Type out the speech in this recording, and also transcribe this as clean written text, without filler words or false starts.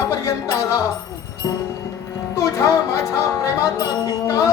पर्यंत आला. तुझ्या माझ्या प्रेमाचा धिक्कार.